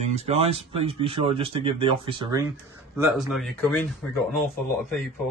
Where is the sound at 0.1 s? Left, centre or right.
Right.